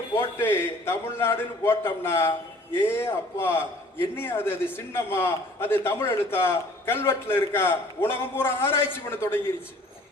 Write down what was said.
போட்டு தமிழ்நாடுன்னு போட்டோம்னா, ஏ அப்பா என்ன அது, அது சின்னமா, அது தமிழ் எழுத்தா, கல்வெட்டுல இருக்கா, உலகம் பூரா ஆராய்ச்சி பண்ண தொடங்கிருச்சு.